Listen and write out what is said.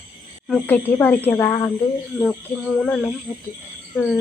മുക്കറ്റി പറിക്കുക. അത് നോക്കി മൂന്നെണ്ണം നോക്കി.